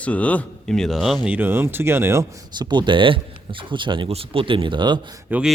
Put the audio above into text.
X입니다. 이름 특이하네요. 스포테, 스포츠 아니고 스포테입니다. 여기.